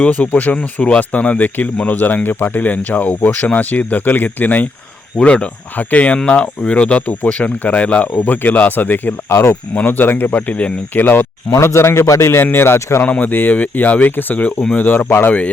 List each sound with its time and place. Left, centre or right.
0.0 s speech: left
5.2 s speech: left
9.3 s speech: left
9.7 s speech: left
11.5 s a man's voice: left
12.4 s speech: left
13.0 s speech: left